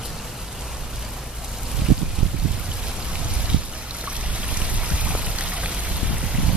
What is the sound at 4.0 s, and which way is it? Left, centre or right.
Stream, right.